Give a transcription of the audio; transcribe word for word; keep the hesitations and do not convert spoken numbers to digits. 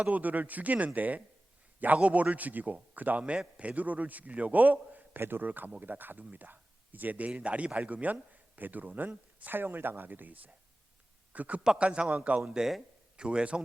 사도들을 죽이는데 야고보를 죽이고 그 다음에 베드로를 죽이려고 베드로를 감옥에다 가둡니다. 이제 내일 날이 밝으면 베드로는 사형을 당하게 돼 있어요. 그 급박한 상황 가운데 교회 성